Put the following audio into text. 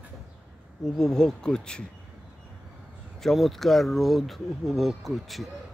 উপভোগ করছি, চমৎকার রোদ উপভোগ করছি।